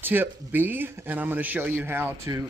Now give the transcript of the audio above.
Tip B, and I'm going to show you how to